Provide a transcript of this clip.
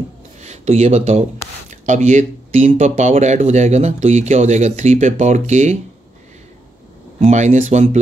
तो ये बताओ, अब ये 3 पर पावर ऐड हो जाएगा ना, तो ये क्या हो जाएगा, 3 पे पावर k minus 1।